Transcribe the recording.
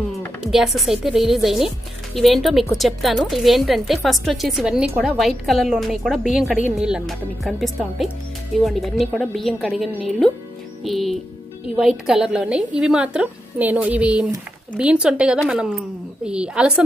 Gases అయితే release అయినాయి. ఇవేంటో మీకు చెప్తాను. ఇవేంటంటే ఫస్ట్ వచ్చేసి ఇవన్నీ కూడా వైట్ కలర్లో ఉన్నాయి కూడా బియ్యం కడిగిన నీళ్ళు అనమాట. మీకు కనిపిస్తూ ఉంటాయి. ఇవ్వండి, ఇవన్నీ కూడా బియ్యం కడిగిన నీళ్లు ఈ వైట్ కలర్లోనే. ఇవి మాత్రం నేను ఇవి బీన్స్ ఉంటాయి కదా, మనం ఈ అలసంద.